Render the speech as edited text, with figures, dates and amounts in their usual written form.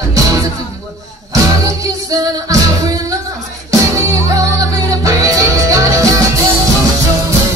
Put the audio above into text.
Things I do. I get kissed and I realize. Baby, you call, I feel the pain. Got a devil on my shoulder.